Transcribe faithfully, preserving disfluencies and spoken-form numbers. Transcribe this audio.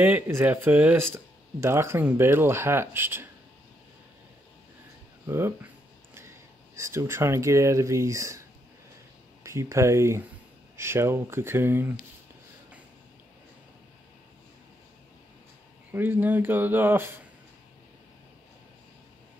Here is our first darkling beetle hatched. Oop. Still trying to get out of his pupae shell cocoon. Well, he's nearly got it off.